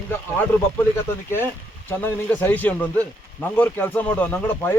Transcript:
Order ಬಪ್ಪಲಿಕ ತನಕ ಚೆನ್ನಾಗಿ ನಿಂಗೆ ಸಹಿಸಿ ಉಂಡೊಂದು ನಂಗೊರು ಕೆಲಸ ಮಾಡುವ ನಂಗಡ.